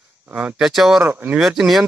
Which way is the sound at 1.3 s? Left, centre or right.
Centre.